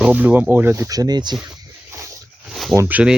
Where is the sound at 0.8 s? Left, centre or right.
Right.